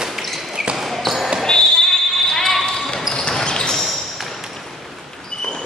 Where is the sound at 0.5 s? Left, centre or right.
Right.